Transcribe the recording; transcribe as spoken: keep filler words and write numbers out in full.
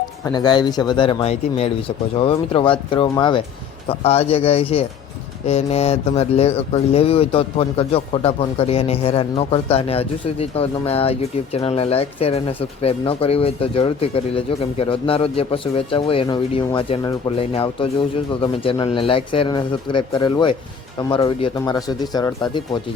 અને ગાય વિશે વધારે માહિતી મેળવી શકો છો. હવે મિત્રો, વાત કરવામાં આવે તો આ જે ગાય છે એને તમે લેવી હોય તો જ ફોન કરજો, ખોટા ફોન કરી અને હેરાન ન કરતા. અને હજુ સુધી તો તમે આ યુટ્યુબ ચેનલને લાઇક, શેર અને સબસ્ક્રાઈબ ન કરી હોય તો જરૂરથી કરી લેજો, કેમ કે રોજના રોજ જે પશુ વેચાવું હોય એનો વિડીયો હું આ ચેનલ ઉપર લઈને આવતો જોઉં છું. તો તમે ચેનલને લાઇક, શેર અને સબસ્ક્રાઈબ કરેલું હોય તો તમારો વિડીયો તમારા સુધી સરળતાથી પહોંચી.